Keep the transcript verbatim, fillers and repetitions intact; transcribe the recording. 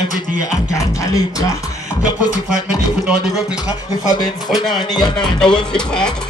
Every day I got calendar. Your pussy fight me if you know the replica. If I bend funani, you not know if you park.